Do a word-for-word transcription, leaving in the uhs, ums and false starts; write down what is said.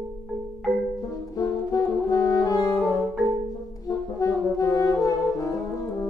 (no speech)